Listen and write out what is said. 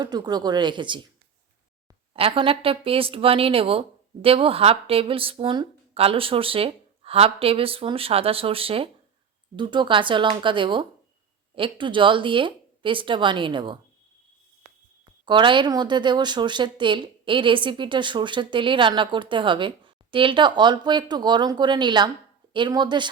টুকরো করে রেখেছি। এখন একটা পেস্ট বানিয়ে নেব। দেব half table spoon কালো সর্ষে, half table spoon সাদা সর্ষে, দুটো কাঁচা লঙ্কা দেব। একটু জল দিয়ে পেস্টটা বানিয়ে নেব। কড়াইয়ের মধ্যে দেব সর্ষের তেল। এই রেসিপিটা সর্ষের তেলেই রান্না করতে হবে। তেলটা অল্প একটু গরম করে নিলাম। এর মধ্যে